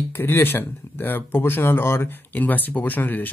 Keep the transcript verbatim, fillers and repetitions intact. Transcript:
Relation, proportional or inversely proportional relation.